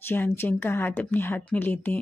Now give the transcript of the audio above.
Jiang Cheng का हाथ अपने हाथ में लेते हैं।